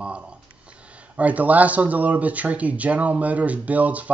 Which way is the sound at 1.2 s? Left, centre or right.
Right.